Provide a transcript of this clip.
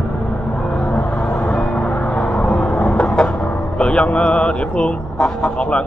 Người dân địa phương hoặc là.